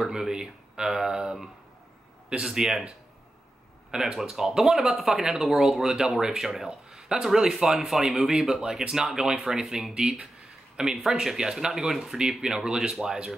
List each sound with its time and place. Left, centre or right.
0.1 s speech: centre
2.4 s speech: centre
3.9 s speech: centre